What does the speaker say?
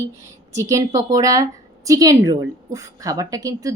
Chicken pakora, chicken roll. উফ, খাবারটা কিন্তু।